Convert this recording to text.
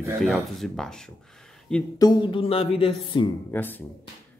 Tem altos e baixos. E tudo na vida é assim, é assim.